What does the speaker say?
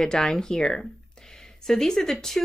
Iodine here. So these are the two